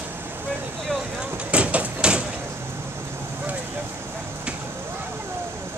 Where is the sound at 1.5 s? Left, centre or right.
Right.